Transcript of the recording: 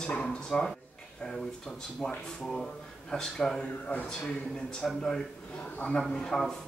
And design. We've done some work for HESCO, O2, Nintendo, and then we have